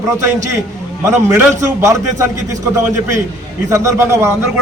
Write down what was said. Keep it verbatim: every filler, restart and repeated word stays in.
ప్రోత్సహించి మనం మెడల్స్ భారతదేశానికి తీసుకొద్దామని చెప్పి ఈ సందర్భంగా వారందరూ కూడా.